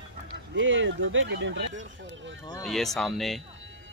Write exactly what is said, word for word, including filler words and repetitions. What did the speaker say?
ये सामने।